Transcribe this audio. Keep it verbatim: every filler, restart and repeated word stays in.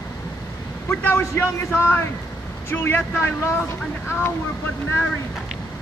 Wert thou as young as I, Juliet thy love, an hour but married?